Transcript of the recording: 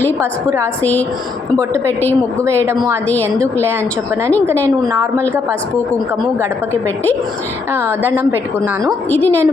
పసుపు రాసి బొట్టు పెట్టి ముగ్గు వేయడము అది ఎందుకులే అని చెప్పనని ఇంకా నేను నార్మల్గా పసుపు కుంకుమ గడపకి పెట్టి దండం పెట్టుకున్నాను. ఇది నేను.